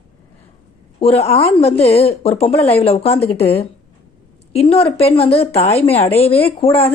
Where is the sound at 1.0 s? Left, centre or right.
Left.